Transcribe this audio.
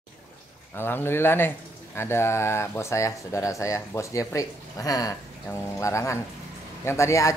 Alhamdulillah nih ada bos saya, saudara saya, Bos Jepri. Nah, yang larangan. Yang tadi.